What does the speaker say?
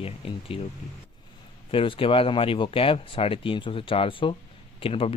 है इन चीज़ों की। फिर उसके बाद हमारी वोकैब 350 से 400 किरण।